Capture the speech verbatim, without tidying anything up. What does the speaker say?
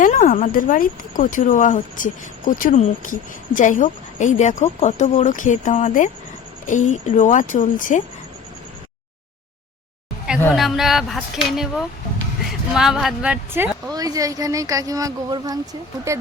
জানো, আমাদের বাড়িতে কচু রোয়া হচ্ছে, কচুর মুখী। যাই হোক, এই দেখো কত বড় ক্ষেত আমাদের, এই রোয়া চলছে। এখন আমরা ভাত খেয়ে নেব। মা ভাত বাড়ছে, ওই যে ওইখানেই কাকিমা গোবর ভাঙছে। উঠে।